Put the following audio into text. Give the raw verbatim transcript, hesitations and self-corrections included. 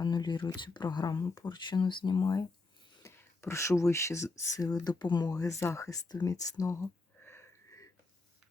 Анулірую цю програму, порчену знімаю. Прошу вищі сили допомоги, захисту міцного.